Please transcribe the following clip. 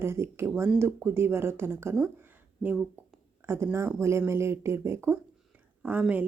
ಬರೋದಕ್ಕೆ ಒಂದು ಕುದಿ ಬರೋ ತನಕನೂ ನೀವು ಅದನ್ನು ಒಲೆ ಮೇಲೆ ಇಟ್ಟಿರಬೇಕು. ಆಮೇಲೆ.